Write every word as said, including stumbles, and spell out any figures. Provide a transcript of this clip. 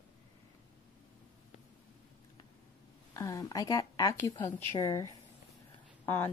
Um, I got acupuncture on.